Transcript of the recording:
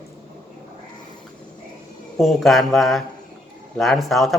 ปู่การว่า หลานสาวท